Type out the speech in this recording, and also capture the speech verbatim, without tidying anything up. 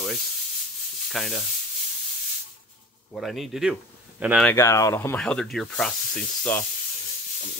Anyways, it's kind of what I need to do. And then I got out all my other deer processing stuff.